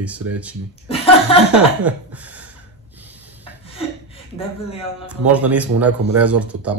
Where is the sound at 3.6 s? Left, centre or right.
Centre.